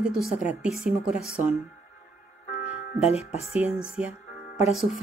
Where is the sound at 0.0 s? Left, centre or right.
Centre.